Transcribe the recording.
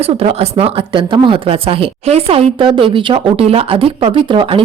सूत्र असणं अत्यंत महत्वाचं आहे. हे साहित्य देवीच्या ओटीला अधिक पवित्र आणि